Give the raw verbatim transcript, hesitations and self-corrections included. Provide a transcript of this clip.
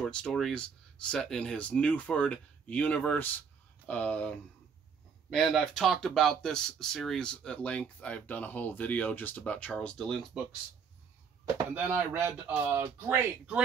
Short stories set in his Newford universe. Um, and I've talked about this series at length. I've done a whole video just about Charles Delint's books. And then I read a great, great